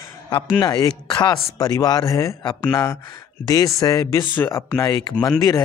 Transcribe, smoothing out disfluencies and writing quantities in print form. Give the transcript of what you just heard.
अपना एक खास परिवार है, अपना देश है, विश्व अपना एक मंदिर है।